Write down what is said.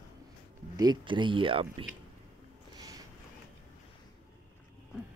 देखते रहिए आप भी।